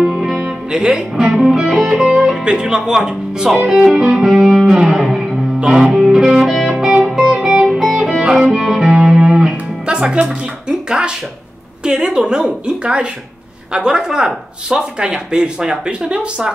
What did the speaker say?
Errei? Me perdi no acorde. Sol. Dó. Lá. Tá sacando que encaixa? Querendo ou não, encaixa. Agora, claro, só ficar em arpejo, só em arpejo também é um saco.